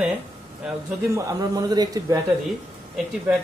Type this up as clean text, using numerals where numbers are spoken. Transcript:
যদি আমরা মনে করি একটি ব্যাটারি।